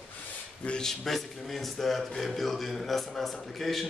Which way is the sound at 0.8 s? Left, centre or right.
Centre.